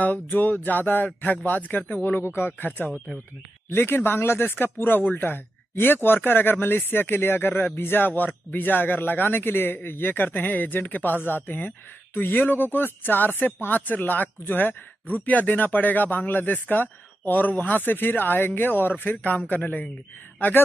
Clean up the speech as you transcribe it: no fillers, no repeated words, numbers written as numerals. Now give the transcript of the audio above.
जो ज़्यादा ठगबाज करते हैं वो लोगों का खर्चा होता है उतने। लेकिन बांग्लादेश का पूरा उल्टा है। एक वर्कर अगर मलेशिया के लिए अगर वीज़ा अगर लगाने के लिए ये करते हैं, एजेंट के पास जाते हैं, तो ये लोगों को 4 से 5 लाख जो है रुपया देना पड़ेगा बांग्लादेश का, और वहां से फिर आएंगे और फिर काम करने लगेंगे। अगर।